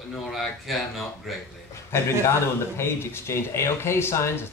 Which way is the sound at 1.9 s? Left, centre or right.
Left.